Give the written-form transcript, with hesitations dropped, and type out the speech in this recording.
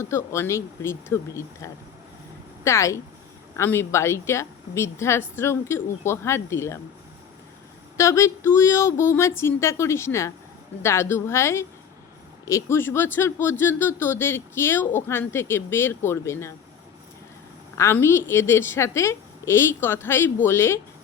মতো অনেক বৃদ্ধ বৃদ্ধার। তাই আমি বাড়িটা বৃদ্ধাশ্রমকে উপহার দিলাম। তবে তুইও বৌমা চিন্তা করিস না, দাদুভাই 21 বছর পর্যন্ত তোদের কেউ ওখান থেকে বের করবে না। আমি এদের সাথে এই কথাই বলে।